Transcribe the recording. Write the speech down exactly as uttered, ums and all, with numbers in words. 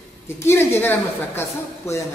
Que quieran llegar a nuestra casa puedan.